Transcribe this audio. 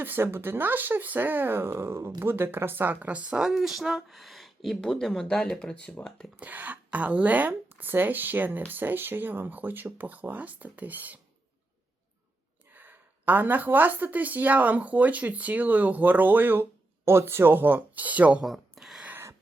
Все буде наше, все буде краса красавішна, і будемо далі працювати. Але це ще не все, що я вам хочу похвастатись. А нахвастатись я вам хочу цілою горою оцього всього.